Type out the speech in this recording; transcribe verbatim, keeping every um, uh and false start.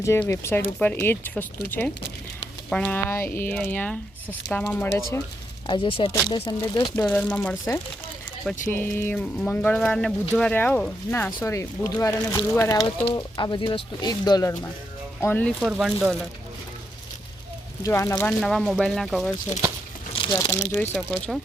જે વેબસાઇટ ઉપર એ જ વસ્તુ છે, પણ આ એ અહીંયા સસ્તામાં મળે છે. આજે સેટરડે સન્ડે દસ ડોલરમાં મળશે. પછી મંગળવાર ને બુધવારે આવો, ના સોરી, બુધવારે અને ગુરુવારે આવો તો આ બધી વસ્તુ એક ડોલરમાં, only for one dollar. જો આ નવા નવા મોબાઈલના કવર છે, જો આ તમે જોઈ શકો છો.